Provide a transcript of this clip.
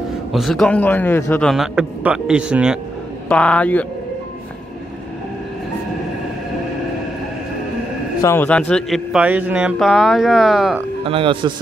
我是公共列车的那110年8月，3537，110年8月，那个14。